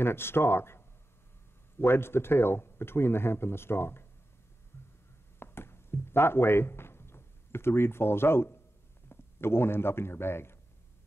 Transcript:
In its stalk, wedge the tail between the hemp and the stalk. That way, if the reed falls out, it won't end up in your bag.